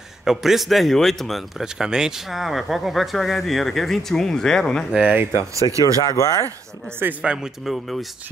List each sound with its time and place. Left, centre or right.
0.2 s speech: centre
1.6 s speech: centre
5.3 s speech: right
6.0 s speech: left
7.0 s speech: right
7.6 s speech: centre